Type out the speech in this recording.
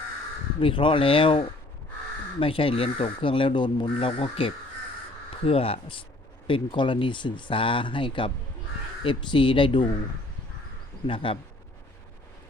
วิเคราะห์แล้ว ไม่ใช่เหรียญตกเครื่องแล้วโดนหมุนเราก็เก็บ เพื่อ เป็นกรณีศึกษาให้กับ FC ได้ดู นะครับ